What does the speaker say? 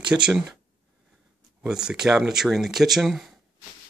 Kitchen with the cabinetry in the kitchen.